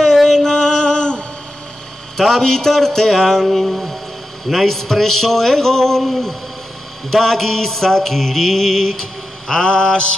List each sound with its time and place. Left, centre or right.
0.0 s a sound: centre
2.1 s a man's voice: centre
3.4 s mantra: centre
4.5 s a man's voice: centre
9.5 s mantra: left